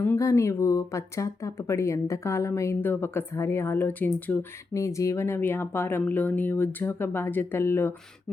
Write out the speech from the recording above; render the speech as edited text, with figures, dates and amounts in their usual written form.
నీవు పశ్చాత్తాపపడి ఎంతకాలమైందో ఒకసారి ఆలోచించు. నీ జీవన వ్యాపారంలో, నీ ఉద్యోగ బాధ్యతల్లో.